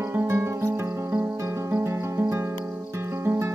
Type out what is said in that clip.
(no speech)